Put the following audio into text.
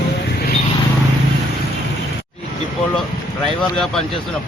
డిపోలో డ్రైవర్గా పనిచేస్తున్న.